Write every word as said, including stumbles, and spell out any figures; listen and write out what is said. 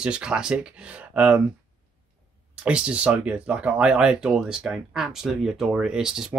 Just classic. Um, it's just so good. Like I, I adore this game. Absolutely adore it. It's just one.